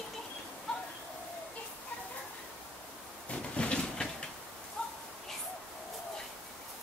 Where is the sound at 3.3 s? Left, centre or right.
Centre.